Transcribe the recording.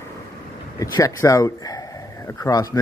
It checks out across